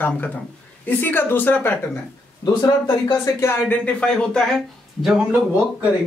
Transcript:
काम खत्म। इसी का दूसरा पैटर्न है। दूसरा तरीका से क्या आइडेंटिफाई होता है, जब हम लोग वर्क करेंगे।